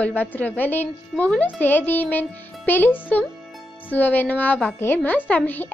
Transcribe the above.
පොල් වතුර වලින් මුහුණ සේදීමෙන් පිළිස්සුම් සුව වෙනවා වගේම සමෙහි.